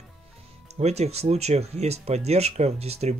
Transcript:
В этих случаях есть поддержка в дистрибутиве.